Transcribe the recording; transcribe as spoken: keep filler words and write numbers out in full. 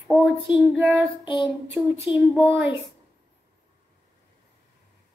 Fourteen girls and two team boys.